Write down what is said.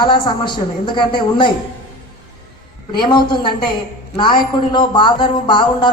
చాలా సమస్యలు ఎందుకంటే ఉన్నాయి. ఇప్పుడు ఏమవుతుందంటే నాయకుడిలో బాగుండాలి.